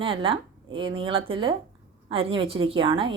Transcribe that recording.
എല്ലാം ഈ നീളത്തിൽ അരിഞ്ഞു വെച്ചിരിക്കുകയാണ്.